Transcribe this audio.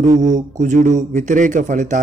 గురువు, కుజుడు వ్యతిరేక ఫలితాలు.